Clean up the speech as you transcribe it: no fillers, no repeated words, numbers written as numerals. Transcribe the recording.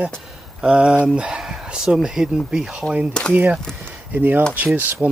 Some hidden behind here in the arches. One